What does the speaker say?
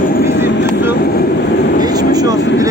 Bizim Yusuf geçmiş olsun.